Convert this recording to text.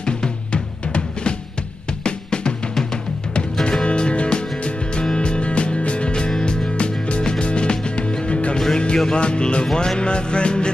Come drink your bottle of wine, my friend.